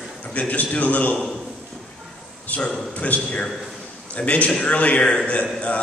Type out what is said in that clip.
I'm going to just do a little sort of twist here. I mentioned earlier that